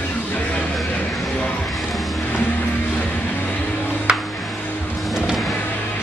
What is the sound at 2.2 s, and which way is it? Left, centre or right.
Music, left.